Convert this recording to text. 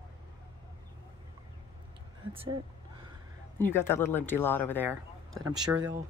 That's it. And you've got that little empty lot over there that I'm sure they'll